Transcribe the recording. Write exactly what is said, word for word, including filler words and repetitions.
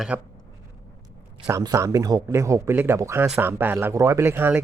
ครับ สาม สามเป็น หก ได้ หก เป็นเลขดับหก ห้า สาม แปด หลักร้อยเป็นเลข ห้าเลข